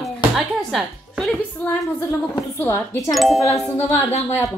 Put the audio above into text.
Arkadaşlar şöyle bir slime hazırlama kutusu var. Geçen sefer aslında vardı ama yapmamıştım.